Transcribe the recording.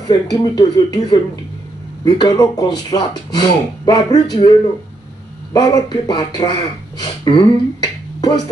Centimeters, 2 centimeters, we cannot construct. No. But bridge wei no, ballot paper tra. Poster.